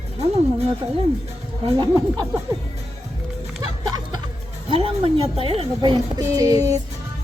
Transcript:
Halang man yata yan. Halang man yata yan. Halang man yata yan. Ano ba yan? Tit.